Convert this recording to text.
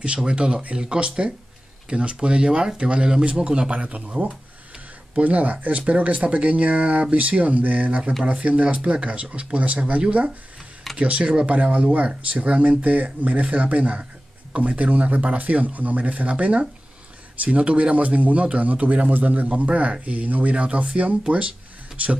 Y sobre todo el coste que nos puede llevar, que vale lo mismo que un aparato nuevo. Pues nada, espero que esta pequeña visión de la reparación de las placas os pueda ser de ayuda, que os sirva para evaluar si realmente merece la pena cometer una reparación o no merece la pena. Si no tuviéramos ningún otro, no tuviéramos dónde comprar y no hubiera otra opción, pues se